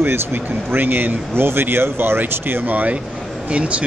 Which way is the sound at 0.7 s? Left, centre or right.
Right.